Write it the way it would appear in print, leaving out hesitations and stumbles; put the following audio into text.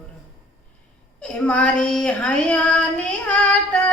એ મારી હૈયાની હાટ.